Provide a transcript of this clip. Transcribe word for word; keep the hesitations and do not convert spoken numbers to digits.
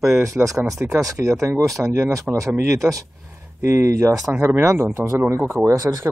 Pues las canasticas que ya tengo están llenas con las semillitas y ya están germinando. Entonces lo único que voy a hacer es que